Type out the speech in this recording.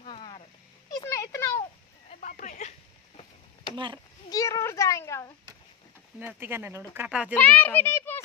मार। इसमें इतना, बाप रे। मार। गिर उर जाएंगा। नरती का नहीं, काटा। पैर भी नहीं।